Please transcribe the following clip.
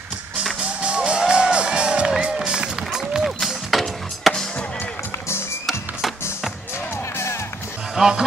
Oh,